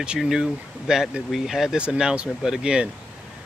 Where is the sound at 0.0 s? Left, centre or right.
Centre.